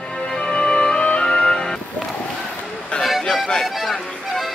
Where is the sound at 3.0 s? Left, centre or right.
Centre.